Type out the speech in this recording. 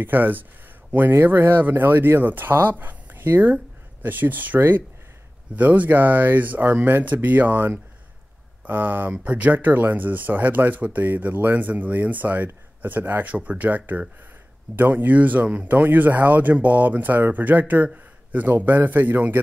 Because when you ever have an LED on the top here that shoots straight, those guys are meant to be on projector lenses. So headlights with the lens in the inside, that's an actual projector. Don't use them. Don't use a halogen bulb inside of a projector. There's no benefit. You don't get